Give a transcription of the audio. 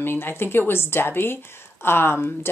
I think it was Debbie.